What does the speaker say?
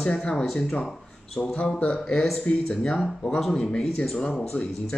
现在看回现状，手套的 ASP 怎样？我告诉你，每一间手套公司已经在。